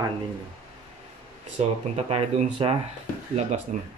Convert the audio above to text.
Ninyo. So, punta tayo doon sa labas naman.